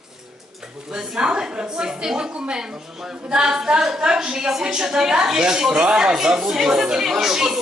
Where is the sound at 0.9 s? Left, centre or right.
Centre.